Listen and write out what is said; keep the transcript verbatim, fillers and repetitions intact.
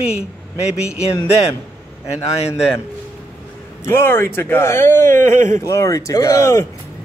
Me may be in them, and I in them. Glory to God. Glory to God.